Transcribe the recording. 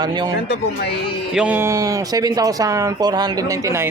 Yung Ganito po may yung 7,499.